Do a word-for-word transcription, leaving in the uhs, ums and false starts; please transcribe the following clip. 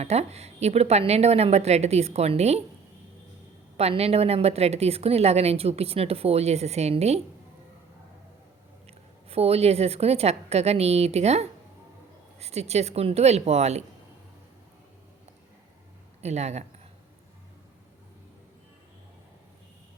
ఇప్పుడు పన్నెండవ number thread తీసుకోండి. పన్నెండవ నెంబర్ థ్రెడ్ తీసుకుని ఇలాగ నేను చూపించినట్టు ఫోల్డ్ చేసేసేయండి. ఫోల్డ్ చేసేసుకుని చక్కగా నీట్గా స్టిచ్ చేసుకుంటూ వెళ్ళిపోవాలి ఇలాగా.